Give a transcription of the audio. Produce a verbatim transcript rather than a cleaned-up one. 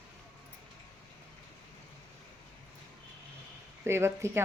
তো এবার থেকে।